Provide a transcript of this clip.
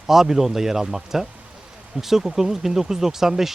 A bloğunda yer almakta. Yüksekokulumuz 1995